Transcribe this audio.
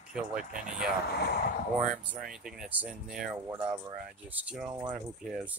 Kill like any worms or anything that's in there or whatever. I just, you know what, who cares?